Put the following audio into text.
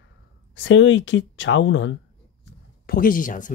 새의 깃 좌우는 포개지지 않습니다.